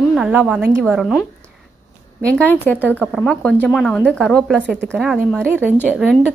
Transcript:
நல்லா வதங்கி வரணும். வெங்காயம் சேர்த்ததுக்கப்புறமா கொஞ்சமாக நான் வந்து கருவேப்பிலை சேர்த்துக்கிறேன். அதே மாதிரி ரெண்டு